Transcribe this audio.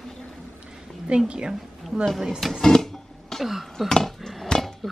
Thank you. Lovely assistant.